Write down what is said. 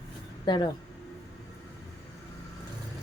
ഇതാടോ.